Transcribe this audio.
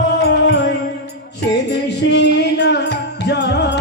সে দেশে না।